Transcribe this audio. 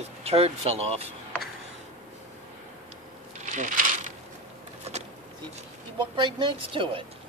Turd fell off. He walked right next to it.